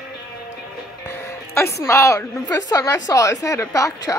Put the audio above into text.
I smiled. The first time I saw it, I had a backtrack.